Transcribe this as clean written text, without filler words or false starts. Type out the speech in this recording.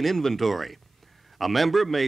Inventory. A member may